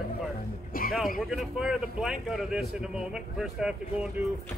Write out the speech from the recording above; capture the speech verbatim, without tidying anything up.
Now we're going to fire the blank out of this in a moment. First I have to go and do